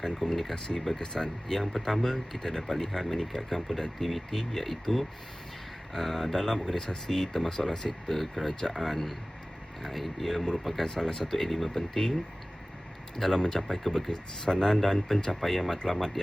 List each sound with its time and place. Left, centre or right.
0.2 s speech: centre
1.8 s speech: centre
6.7 s speech: left
7.8 s speech: left
8.1 s speech: centre
13.1 s speech: centre
15.4 s speech: centre